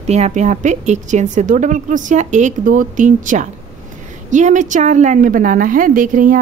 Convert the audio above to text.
हैं आप यहाँ पे एक चेन से 2 डबल क्रोशिया, 1 2 3 4, ये हमें 4 लाइन में बनाना है। देख रही हैं।